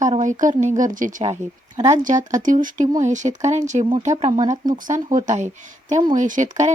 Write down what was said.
कारवाई करणे गरजेचे आहे. राज्यात अतिवृष्टीमुळे शेतकऱ्यांचे मोठ्या प्रमाणात नुकसान होत आहे. त्यामुळे शेतकऱ्यांनी.